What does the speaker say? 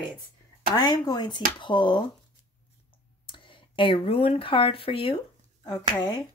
I am going to pull a rune card for you, okay?